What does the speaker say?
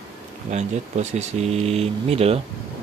Lanjut posisi middle.